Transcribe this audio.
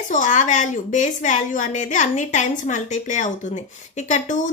So ఆ value, base value అనేది అన్ని టైమ్స్ మల్టిప్లై అవుతుంది. ఇక్కడ 2.